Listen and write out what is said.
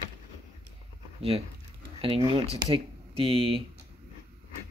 Yeah, and then you want to take the